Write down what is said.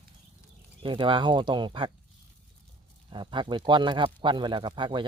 เพียงแต่ว่าเราต้องพักไว้ก่อนนะครับควันไว้แล้วก็พักไว้